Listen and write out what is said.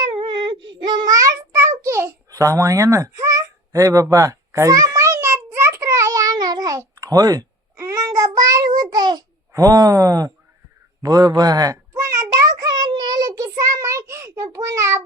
महिन्यात मारताव की. 6 महिन्यानं? ए बाबा, काय? 6 महिन्यात जत्रा येणार आहे. होय. मग बाळ होतंय. हो, बरोबर आहे. पुन्हा दवाखान्यात नेलं की 6 महिने पुन्हा.